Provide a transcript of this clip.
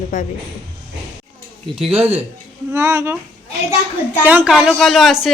পাবে। কি ঠিক হয়েছে? না গো, কেমন কালো কালো আসে।